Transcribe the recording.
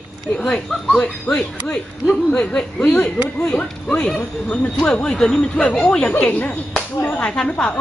เฮ้ยเฮ้ยเฮ้ยเฮ้ยเฮ้ยเฮ้ยเฮ้ยเฮ้ยเฮ้ยเฮ้ยมันช่วยเว้ยตัวนี้มันช่วยโอ้ยอย่างเก่งนะน้องโมถ่ายทันหรือเปล่า?